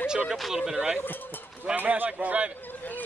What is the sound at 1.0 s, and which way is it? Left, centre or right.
Speech, left.